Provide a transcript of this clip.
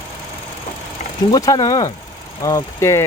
중고차는 그때.